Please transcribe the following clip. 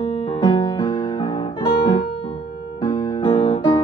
(no speech)